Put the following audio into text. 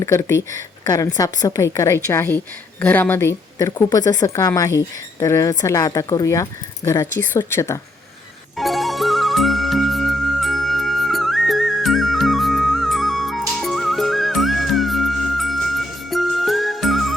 करते, कारण साफसफाई करायची आहे घरामध्ये, तर खूपच असं काम आहे. तर चला आता करूया घराची स्वच्छता.